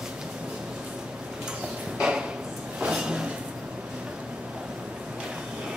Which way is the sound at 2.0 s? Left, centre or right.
Centre.